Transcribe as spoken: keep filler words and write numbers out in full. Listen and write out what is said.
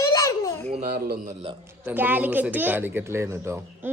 മൂന്നാറിലൊന്നുമല്ല, രണ്ട് മൂന്ന് ദിവസമായിട്ട് കാലിക്കറ്റിലായിരുന്നു കേട്ടോ.